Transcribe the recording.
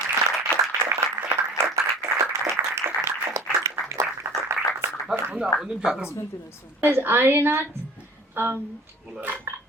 ಒಂದು ನಿಮಿಷ. Is Aryanath.